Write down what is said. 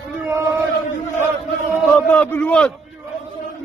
باب الواد.